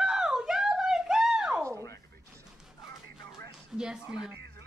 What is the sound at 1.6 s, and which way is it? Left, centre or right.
Music, right.